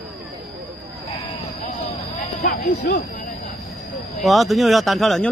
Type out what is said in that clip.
Ua tus nyuj yog tag nrho lawm nyuj.